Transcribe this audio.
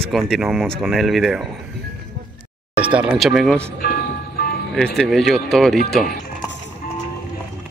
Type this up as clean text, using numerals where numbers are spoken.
Continuamos con el video. Está rancho, amigos. Este bello torito.